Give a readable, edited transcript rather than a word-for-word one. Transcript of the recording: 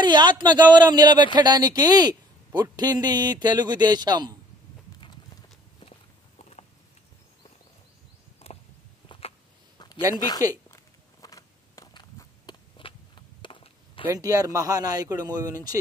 ఆత్మగౌరవం నిలబెట్టడానికి పుట్టింది ఈ తెలుగుదేశం. ఎన్బికే ఎన్టీఆర్ మహానాయకుడు మూవీ నుంచి.